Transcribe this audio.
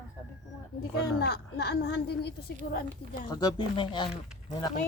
Sabi ko nga, Hindi kaya naanuhan din ito siguro, auntie, dyan. Kagabi may nakita.